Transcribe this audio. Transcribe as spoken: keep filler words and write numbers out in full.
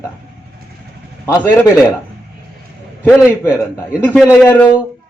Pass అయ్యారా, fail అయ్యారా? Fail అయిపోయారంట. ఎందుకు ఫెయిల్ అయ్యారు?